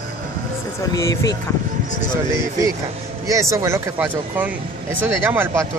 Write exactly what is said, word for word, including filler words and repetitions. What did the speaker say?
Se solidifica. Se solidifica. Y eso fue lo que pasó con, eso se llama el.